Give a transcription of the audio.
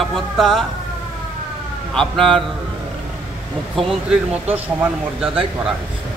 নিরাপত্তা আপনার মুখ্যমন্ত্রীর মতো সমান মর্যাদায় করা হয়েছে।